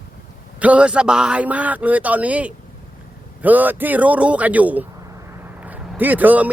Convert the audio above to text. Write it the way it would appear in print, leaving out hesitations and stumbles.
เธอสบายมากเลยตอนนี้ เธอที่รู้ๆกันอยู่ ที่เธอ